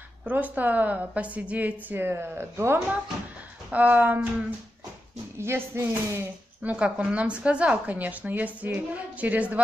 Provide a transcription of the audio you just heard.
Просто посидеть дома. Если, ну как он нам сказал, конечно, если через 2